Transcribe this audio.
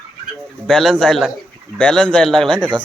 Balance जायला लागला ना त्याचा.